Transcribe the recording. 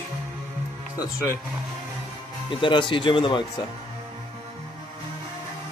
103. I teraz jedziemy na maksa.